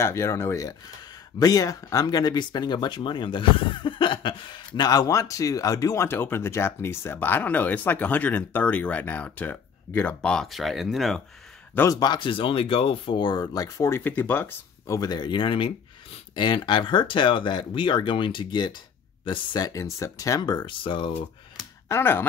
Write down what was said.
If you don't know it yet. But yeah, I'm going to be spending a bunch of money on those. Now, I do want to open the Japanese set, but I don't know. It's like 130 right now to get a box, right? And, you know, those boxes only go for like 40, 50 bucks over there. You know what I mean? And I've heard tell that we are going to get the set in September. So, I don't know.